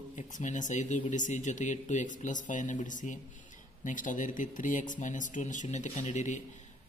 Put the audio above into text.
X minus 5 ಬಿಡಿಸಿ, ಜೊತೆಗೆ 2x plus 5 ಬಿಡಿಸಿ. ನೆಕ್ಸ್ಟ್ ಅದೇ ರೀತಿ 3x minus 2 ಶೂನ್ಯತೆ ಕಂಡುಹಿಡಿಯಿರಿ.